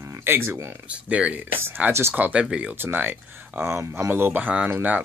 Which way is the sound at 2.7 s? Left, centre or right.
Right.